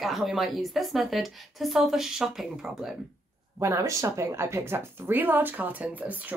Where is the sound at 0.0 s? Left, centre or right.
Centre.